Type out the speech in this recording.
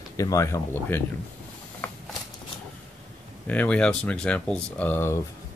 in my humble opinion. And we have some examples of